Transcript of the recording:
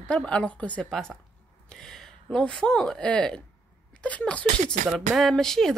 الضرب، alors que c'est pas ça. L'enfant، الطفل ما خصوش يتضرب، ماشي.